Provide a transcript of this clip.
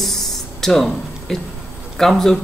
Term, it comes out.